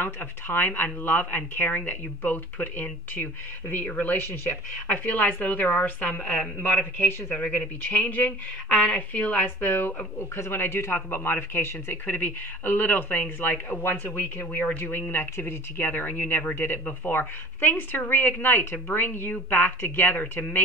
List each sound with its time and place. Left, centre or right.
0.0 s a woman's voice: left
10.1 s speech: left
15.9 s speech: left